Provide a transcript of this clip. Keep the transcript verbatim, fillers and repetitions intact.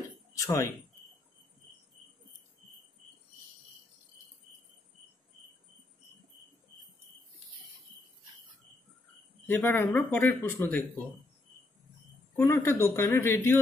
ছয়। এবার আমরা পরের প্রশ্ন দেখব। কোনো একটা দোকানে রেডিও।